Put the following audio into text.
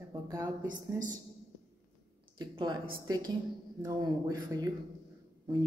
Type of gal business. The clock is ticking. No one will wait for you. When